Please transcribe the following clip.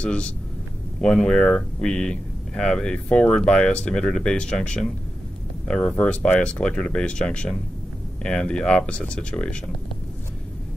One where we have a forward biased emitter to base junction, a reverse biased collector to base junction, and the opposite situation.